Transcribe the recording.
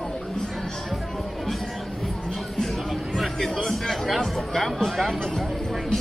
Bueno, es que todo esto era campo, campo, campo, campo.